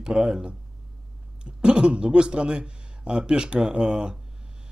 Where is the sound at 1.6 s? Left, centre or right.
Right.